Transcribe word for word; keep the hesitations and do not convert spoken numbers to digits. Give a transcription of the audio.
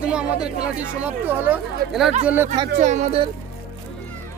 আমাদের খেলাটি সমাপ্ত হলো। এনার জন্য থাকছে আমাদের।